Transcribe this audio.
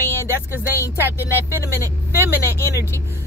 Man, that's because they ain't tapped in that feminine energy.